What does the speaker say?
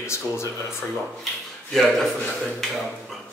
Scores at 3-1. Yeah, definitely. I think.